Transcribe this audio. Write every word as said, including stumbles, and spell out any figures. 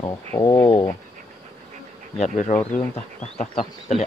អូហូ យ៉ាត់វារករឿងតោះតោះតោះតោះតម្លាក់។